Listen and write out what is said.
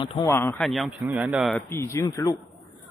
通往汉江平原的必经之路。